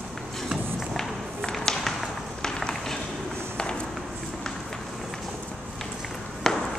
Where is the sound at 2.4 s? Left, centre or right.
Centre.